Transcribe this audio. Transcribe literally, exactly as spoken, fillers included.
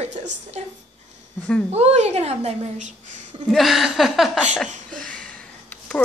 For this sniff. Oh, you're gonna have nightmares. Poor.